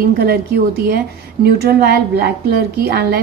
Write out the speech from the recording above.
Green colour की होती है, neutral vial black colour की एंड।